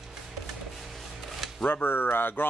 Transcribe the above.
Rubber